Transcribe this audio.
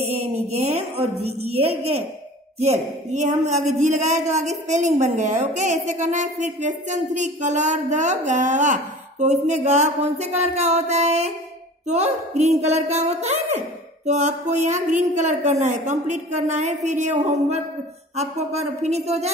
GAME game और GEL game gel. ये हम आगे जी लगाया तो आगे स्पेलिंग बन गया है। ओके, ऐसे करना है। फिर question 3, colour the guava. तो इसमें गावा कौन से कलर का होता है? तो ग्रीन कलर का होता है ना, तो आपको यहाँ ग्रीन कलर करना है, कंप्लीट करना है। फिर ये होमवर्क आपको कर फिनिश हो जाए।